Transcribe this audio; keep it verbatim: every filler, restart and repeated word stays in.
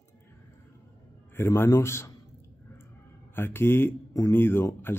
Hermanos, aquí unido al